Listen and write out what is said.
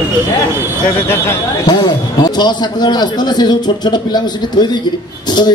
6-7 ଜଣ ଆସୁଥିଲେ, ସେ ସବୁ ଛୋଟ ଛୋଟ ପିଲାଙ୍କୁ ସେଠି ଥୋଇ ଦେଇକିରି।